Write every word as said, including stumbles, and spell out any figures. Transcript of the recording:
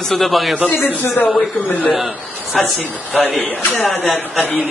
سودا باغي يهضر. سي بن سودا هو يكمل. السي غالي هذا هذا القضية.